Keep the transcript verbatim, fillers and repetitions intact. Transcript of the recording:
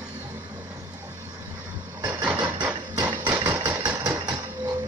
(no speech)